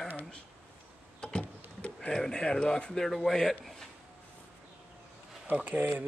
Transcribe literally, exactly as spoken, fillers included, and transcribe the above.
Pounds. I haven't had it off of there to weigh it. Okay.